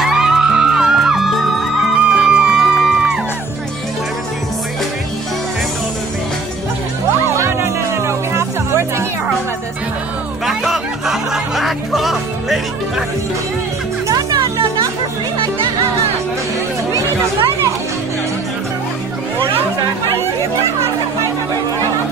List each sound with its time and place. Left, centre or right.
0.0 s music: centre
2.0 s music: centre
7.2 s music: right
10.4 s music: centre
14.0 s music: right